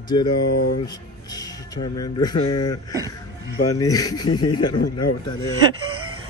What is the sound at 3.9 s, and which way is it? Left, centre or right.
Speech, left.